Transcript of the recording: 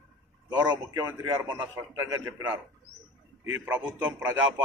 గౌరవ ముఖ్యమంత్రి గారు మొన్న స్పష్టంగా చెప్పినారు, ఈ ప్రభుత్వం ప్రజా.